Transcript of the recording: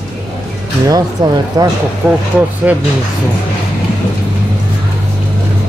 I ostale tako ko sebi su.